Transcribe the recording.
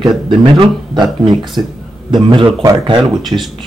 Get the middle, that makes it the middle quartile, which is